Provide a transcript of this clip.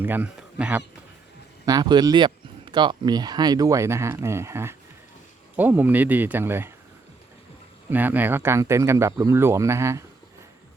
กันนะครับ นะพื้นเรียบก็มีให้ด้วยนะฮะนี่ฮะ โอ้มุมนี้ดีจังเลย นะครับเนี่ยก็กางเต็นท์กันแบบหลวมๆนะฮะ